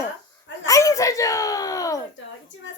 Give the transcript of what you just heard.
알림 설정! 잊지 마세요.